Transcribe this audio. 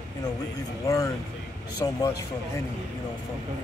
You know, we've learned so much from Henny, you know, from